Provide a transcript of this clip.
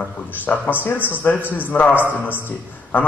Находишься. Атмосфера создается из нравственности. Она